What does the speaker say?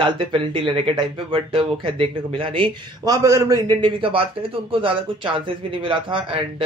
डालते पेनल्टी लेने के टाइम पे, बट वो खैर देखने को मिला नहीं। वहां पे अगर हम लोग इंडियन नेवी का बात करें तो उनको ज्यादा कुछ चांसेस भी नहीं मिला था एंड।